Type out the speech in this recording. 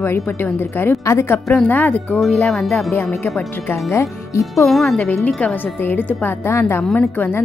வழிபட்டு வந்திருக்காரு. அதுக்கப்புறம் தான் அது கோவிலாக வந்து அப்படியே அமைக்கப்பட்டிருக்காங்க. இப்போவும் அந்த வெள்ளி கவசத்தை எடுத்து பார்த்தா அந்த அம்மனுக்கு வந்து